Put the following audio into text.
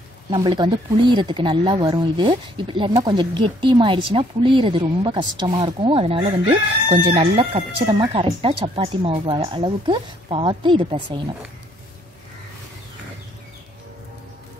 நம்மளுக்கு வந்து புளியறதுக்கு நல்லா வரும் இது. இப்போ இல்லைன்னா கொஞ்சம் கெட்டியமாகிடுச்சுன்னா புளியறது ரொம்ப கஷ்டமாக இருக்கும். அதனால் வந்து கொஞ்சம் நல்லா கச்சிதமாக கரெக்டாக சப்பாத்தி மாவு அளவுக்கு பார்த்து இது பிசையணும்.